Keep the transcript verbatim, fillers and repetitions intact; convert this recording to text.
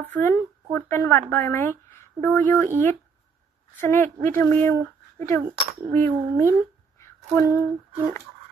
Often? คุณเป็นหวัดบ่อยไหม Do you eat snack with milk with milk? คุณกิน